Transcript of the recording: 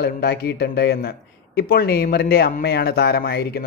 ഉണ്ടാക്കിയിട്ടുണ്ട് എന്ന്. ഇപ്പോൾ നെയ്മറിന്റെ അമ്മയാണ് താരമായിരിക്കുന്നത്.